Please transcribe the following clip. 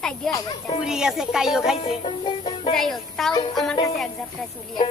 তাই দিয়ে হয়ে যাচ্ছে। পুরি গেছে, কাইও খাইছে। যাই হোক, তাও আমার কাছে এক ঝাপটা চুলি আছে।